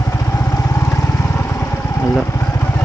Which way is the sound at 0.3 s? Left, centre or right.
Left.